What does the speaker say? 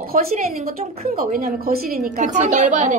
거실에 있는 거 좀 큰 거. 왜냐면 거실이니까. 그치, 넓어야.